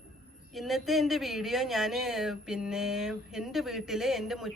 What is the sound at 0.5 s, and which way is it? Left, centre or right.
Speech, centre.